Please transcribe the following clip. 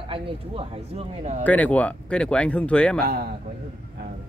Anh ấy chú ở Hải Dương hay là Cây này của anh Hưng Thuế em ạ. À, của anh Hưng. À.